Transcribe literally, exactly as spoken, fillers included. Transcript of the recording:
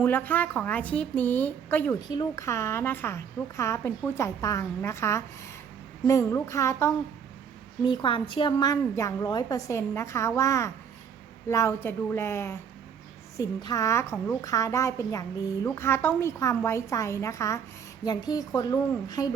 มูลค่าของอาชีพนี้ก็อยู่ที่ลูกค้านะคะ ลูกค้าเป็นผู้จ่ายตังค์นะคะ หนึ่งลูกค้าต้อง มีความเชื่อมั่นอย่างร้อยเปอร์เซ็นต์นะคะว่า เราจะดูแล สินค้าของลูกค้าได้เป็นอย่างดี ลูกค้าต้องมีความไว้ใจนะคะ อย่างที่โค้ชลุงให้